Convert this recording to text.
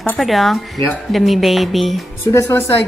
Apa dong? Ya. Demi baby. Sudah selesai.